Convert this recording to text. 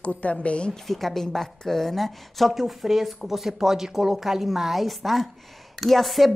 Também, que fica bem bacana. Só que o fresco você pode colocar ali mais, tá? E a cebola.